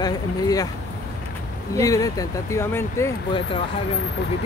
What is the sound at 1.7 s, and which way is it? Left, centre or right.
Speech, centre.